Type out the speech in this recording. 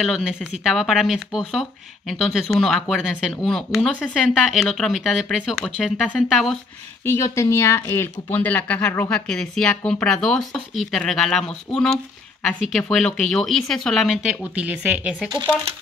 Los necesitaba para mi esposo. Entonces uno, acuérdense, uno 1.60, el otro a mitad de precio 80 centavos. Y yo tenía el cupón de la caja roja que decía compra dos y te regalamos uno. Así que fue lo que yo hice, solamente utilicé ese cupón.